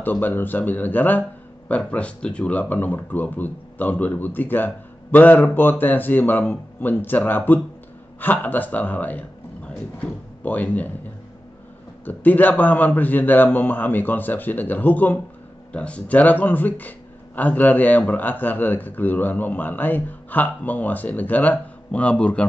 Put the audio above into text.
Atau Badan Usaha Milik Negara, Perpres 78 nomor 20 tahun 2003 berpotensi mencerabut hak atas tanah rakyat. Nah, itu poinnya ya. Ketidakpahaman Presiden dalam memahami konsepsi negara hukum dan sejarah konflik agraria yang berakar dari kekeliruan memaknai hak menguasai negara mengaburkan.